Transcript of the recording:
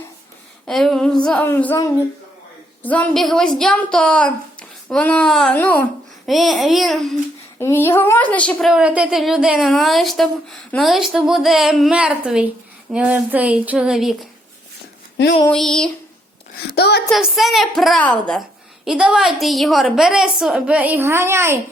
зомбі гвоздем, то воно, ну, його можна ще превратити в людину, але ж то буде мертвий той чоловік. Ну і то це все неправда. І давайте, Єгор, бери і ганяй.